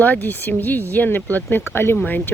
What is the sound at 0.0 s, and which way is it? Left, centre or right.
Speech, left.